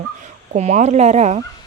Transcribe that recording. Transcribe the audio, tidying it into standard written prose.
కుమారులారా.